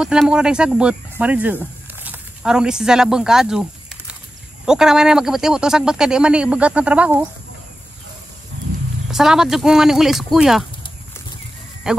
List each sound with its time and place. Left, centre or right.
0.0 s speech: centre
4.6 s speech: centre
9.1 s speech: centre